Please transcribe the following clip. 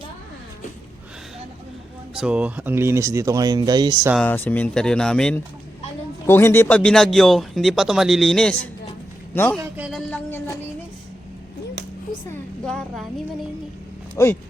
So, ang linis dito ngayon guys sa sementeryo namin. Kung hindi pa binagyo, hindi pa to malilinis. No? Kailan lang yan nalinis? Pusa, duara, ni manini. Uy,